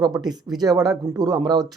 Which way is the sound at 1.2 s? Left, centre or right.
Right.